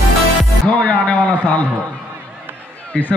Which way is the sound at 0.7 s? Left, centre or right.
Left.